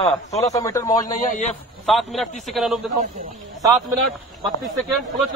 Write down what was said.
1600 metre मौज नहीं है। ये 7 मिनट 30 सेकंड अनूप देखो, 7 minute 32 second. Close.